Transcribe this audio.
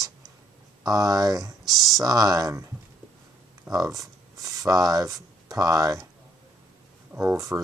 I sine of 5 pi over